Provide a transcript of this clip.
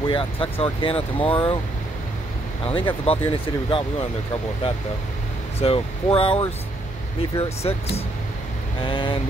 We got Texarkana tomorrow. I think that's about the only city we got. We won't have no trouble with that though. So 4 hours, leave here at 6, and